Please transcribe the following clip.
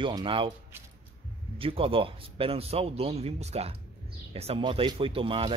Regional de Codó, esperando só o dono vir buscar. Essa moto aí foi tomada.